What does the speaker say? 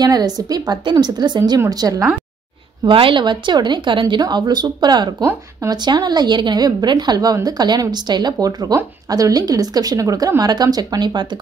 Recipe 10 நிமிஷத்தில் செஞ்சு முடிச்சிடலாம். வாயில் வச்ச உடனே கரைஞ்சிடும், அவ்வளோ சூப்பராக இருக்கும். நம்ம சேனலில் ஏற்கனவே பிரெட் ஹல்வா வந்து கல்யாண வீட்டு ஸ்டைலில் போட்டிருக்கோம். அதோட லிங்க் டிஸ்கிரிப்ஷனில் கொடுக்குற, மறக்காமல் செக் பண்ணி பார்த்துக்கோங்க.